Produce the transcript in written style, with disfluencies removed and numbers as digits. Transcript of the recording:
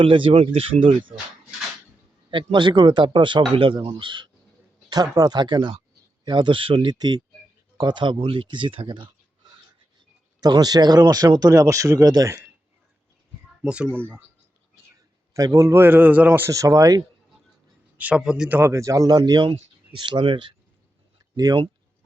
করলে জীবন কিন্তু সুন্দর হইত। এক মাসই করবে, তারপর সব ভুলে যায় মানুষ, তারপর থাকে না এই আদর্শ, নীতি, কথা বলি কিছুই থাকে না। তখন সে 11 মাসের মতনই আবার শুরু করে দেয় মুসলমানরা। তাই বলবো, এই রোজার মাসে সবাই শপথ নিতে হবে যে আল্লাহর নিয়ম, ইসলামের নিয়ম।